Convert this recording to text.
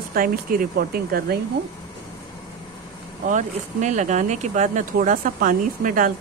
Time इसकी reporting कर रही हूँ। और इसमें लगाने के बाद मैं थोड़ा सा पानी इसमें डाल।